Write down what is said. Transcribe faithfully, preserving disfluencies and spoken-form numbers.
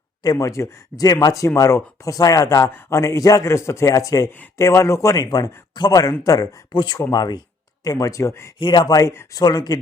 તેમજ જે માછીમારો ફસાયા હતા અને ઈજાગ્રસ્ત થયા છે તેવા લોકોની પણ ખબર અંતર પૂછવામાં આવી. તેમજ હીરાભાઈ સોલંકી.